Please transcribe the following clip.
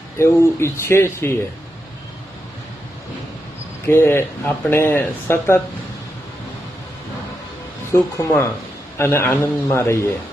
એવું ઈચ્છીએ છીએ કે આપણે સતત સુખમાં અને આનંદમાં રહીએ.